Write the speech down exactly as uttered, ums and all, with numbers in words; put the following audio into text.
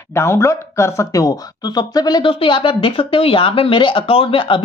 Download कर सकते हो। तो सबसे पहले दोस्तों यहाँ पे आप देख सकते हो यहाँ पे मेरे अकाउंट में अभी।